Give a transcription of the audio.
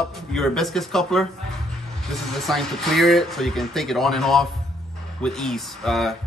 Your viscous coupler. This is designed to clear it so you can take it on and off with ease.